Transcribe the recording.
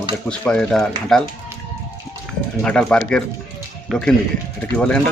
আমাদের পুষ্পা, এটা ঘাটাল, ঘাটাল পার্কের দক্ষিণ দিকে, এটা কি বলে এখানটা?